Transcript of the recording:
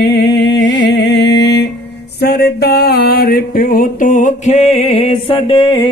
سردار پيو توکي سڏي.